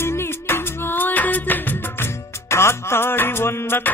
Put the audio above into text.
நெத்தி வாடுது. காத்தாடி ஒன்ன.